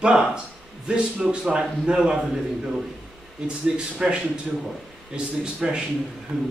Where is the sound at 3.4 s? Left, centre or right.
Centre.